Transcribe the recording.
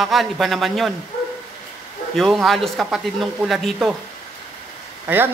Iba naman yon. Yung halos kapatid nung pula dito. Ayan.